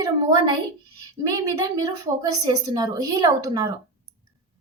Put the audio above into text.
మీరు move on అయ్యి మీ మీద మీరు ఫోకస్ చేస్తున్నారు. హీల్ అవుతున్నారు.